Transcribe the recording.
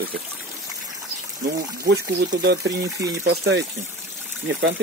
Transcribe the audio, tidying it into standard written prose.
Ну, бочку вы туда три нимфеи не поставите. Не, в контейнер.